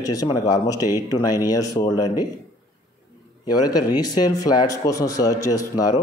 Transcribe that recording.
వచ్చేసి మనకు almost 8 to 9 years old అండి. ఎవరైతే రీసేల్ ఫ్లాట్స్ కోసం సర్చ్ చేస్తున్నారో.